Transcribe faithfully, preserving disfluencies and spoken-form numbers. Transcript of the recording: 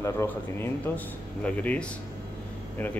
La roja quinientos, la gris, mira qué.